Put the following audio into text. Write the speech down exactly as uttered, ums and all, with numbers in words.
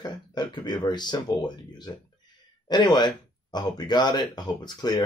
Okay, that could be a very simple way to use it. Anyway, I hope you got it. I hope it's clear.